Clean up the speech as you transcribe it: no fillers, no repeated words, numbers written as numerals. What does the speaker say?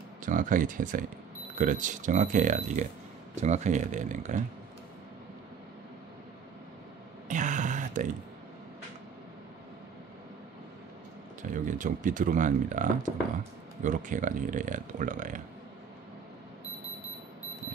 정확하게 해서, 그렇지. 정확히 해야 이게 정확하게 해야 되니까. 야, 따이. 자, 여기 좀 비트름합니다. 요렇게 해가지고 이래야 올라가요.